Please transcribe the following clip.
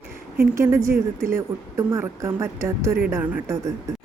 എനിക്കെന്റെ ജീവിതത്തിൽ ഒട്ടും മറക്കാൻ പറ്റാത്തൊരിടമാണ് കേട്ടോ അത്.